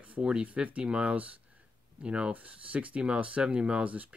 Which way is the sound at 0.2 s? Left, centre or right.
Centre.